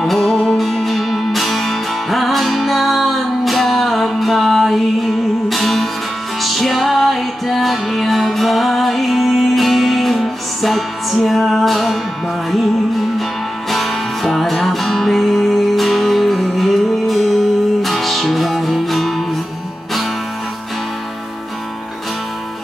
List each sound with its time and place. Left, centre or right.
0.0 s music: centre
13.7 s music: centre